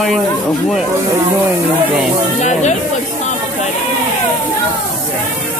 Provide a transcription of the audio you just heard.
Of doing this game. Now this looks complicated.